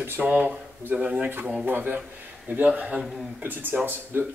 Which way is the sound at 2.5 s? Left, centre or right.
Right.